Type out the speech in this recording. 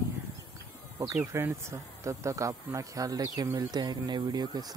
Okay friends, तब तक आप अपना ख्याल रखिए, मिलते हैं एक नए वीडियो के साथ।